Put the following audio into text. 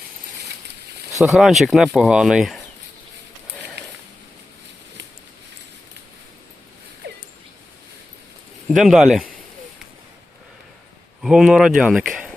Сохранчик непоганий. Йдемо далі. Говнорадяник.